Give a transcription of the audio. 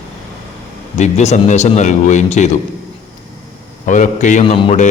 ദിവ്യ സന്ദേശം നൽകുകയും ചെയ്തു. അവരൊക്കെയും നമ്മുടെ